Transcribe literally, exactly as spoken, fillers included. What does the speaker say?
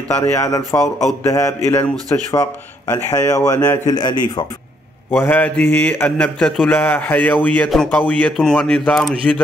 البيطري على الفور أو الذهاب إلى المستشفى الحيوانات الأليفة. وهذه النبتة لها حيوية قوية ونظام جذر.